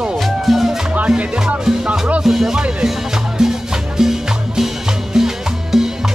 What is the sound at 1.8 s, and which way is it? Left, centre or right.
Speech, right.